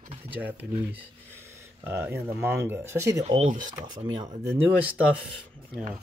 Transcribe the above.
The Japanese, you know, the manga, especially the oldest stuff. I mean, the newest stuff, you know.